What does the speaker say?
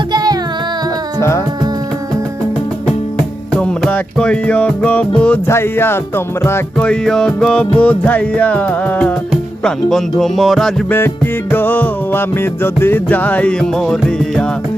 गया। আচ্ছা, তোমরা কইও গো বুঝাইয়া, তোমরা কইও গো বুঝাইয়া, প্রাণ বন্ধু মোর আসবে কি গো আমি যদি যাই মরিয়া।